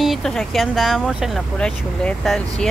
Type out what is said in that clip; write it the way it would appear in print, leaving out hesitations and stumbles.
Niñitos, aquí andamos en la pura chuleta del